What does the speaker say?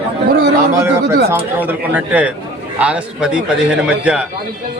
మామూలుగా ప్రతి సంవత్సరం వదులుకున్నట్టే ఆగస్టు 10, 15 మధ్య.